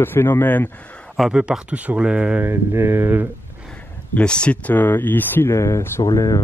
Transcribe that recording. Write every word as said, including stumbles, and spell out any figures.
Ce phénomène un peu partout sur les, les, les sites, euh, ici les, sur les